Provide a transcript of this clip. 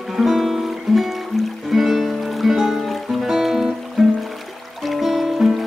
(no speech)